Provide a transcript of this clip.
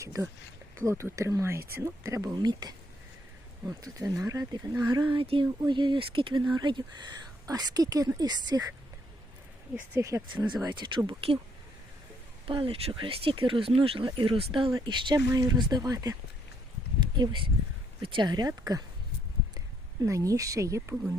До плоту тримається. Ну, треба вміти. О, тут виногради, виноградів. Ой-ой-ой, скільки виноградів. А скільки із цих, як це називається, чубуків, паличок, вже стільки розмножила і роздала, і ще маю роздавати. І ось оця грядка, на ній ще є полуниця.